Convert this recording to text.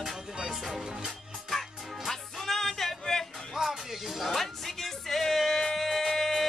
As soon as they break, one chicken say.